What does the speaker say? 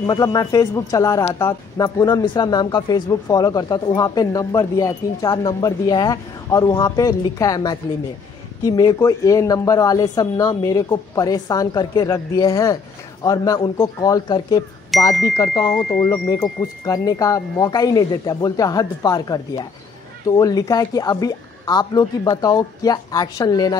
मतलब मैं फेसबुक चला रहा था, मैं पूनम मिश्रा मैम का फेसबुक फॉलो करता, तो वहाँ पे नंबर दिया है, 3-4 नंबर दिया है और वहाँ पे लिखा है मैथिली में कि मेरे को ये नंबर वाले सब ना मेरे को परेशान करके रख दिए हैं और मैं उनको कॉल करके बात भी करता हूँ तो उन लोग मेरे को कुछ करने का मौका ही नहीं देते, बोलते हैं हद पार कर दिया है। तो वो लिखा है कि अभी आप लोग ही बताओ क्या एक्शन लेना।